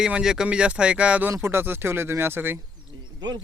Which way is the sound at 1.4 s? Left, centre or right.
Right.